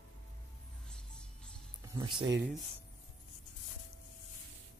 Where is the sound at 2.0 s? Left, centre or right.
Centre.